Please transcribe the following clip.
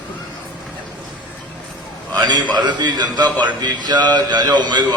आणि भारतीय जनता पार्टीच्या ज्या ज्या उमेदवार.